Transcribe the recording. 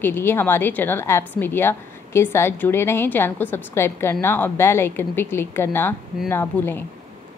के लिए हमारे channel apps media के साथ जुड़े रहें। चैनल को सब्सक्राइब करना और बेल आइकन पर क्लिक करना ना भूलें।